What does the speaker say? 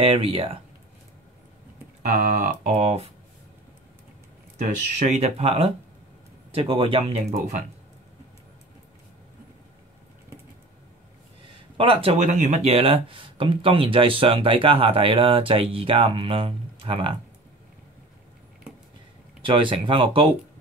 Area of the shaded part 啦，即係嗰個陰影部分。好啦，就會等於乜嘢咧？咁當然就係上底加下底啦，就係2加5啦，係咪啊？再乘翻個高。